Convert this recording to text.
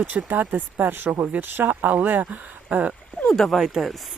Читати з першого вірша, але ну, давайте.